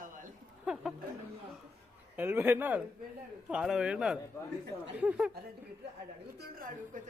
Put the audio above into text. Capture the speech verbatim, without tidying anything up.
వెళ్ళిపోయినాడు, ఆడ పోయినాడు. అరే, అడుగుతుండ్రు, అడుగు.